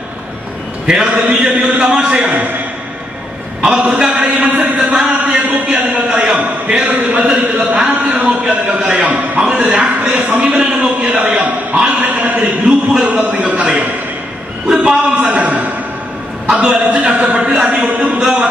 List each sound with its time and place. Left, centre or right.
0.8 s a man's voice: centre
3.6 s a man's voice: centre
4.9 s a sound: centre
8.1 s a man's voice: right
12.4 s a man's voice: right
14.7 s a man's voice: centre